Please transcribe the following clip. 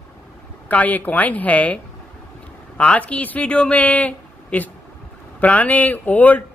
का ये कॉइन है। आज की इस वीडियो में इस पुराने ओल्ड।